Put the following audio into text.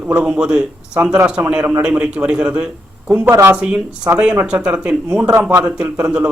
உழவும் போது சந்திராஷ்டம நேரம் நடைமுறைக்கு வருகிறது. கும்ப ராசியின் சதய நட்சத்திரத்தின் 3ஆம் பாதத்தில் பிறந்துள்ள.